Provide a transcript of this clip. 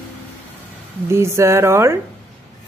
These are all.